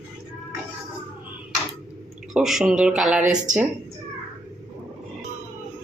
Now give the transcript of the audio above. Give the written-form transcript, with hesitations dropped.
খুব সুন্দর কালার এসছে।